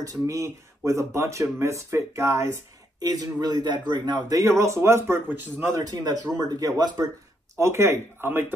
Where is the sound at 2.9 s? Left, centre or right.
Right.